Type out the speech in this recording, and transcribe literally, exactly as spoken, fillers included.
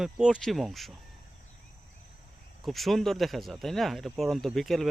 পশ্চিম অংশ খুব সুন্দর দেখা যায়, তাই না? এটা পরন্ত বিকেল।